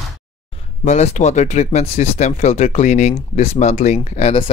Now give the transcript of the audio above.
Ballast water treatment system filter cleaning, dismantling, and assembly.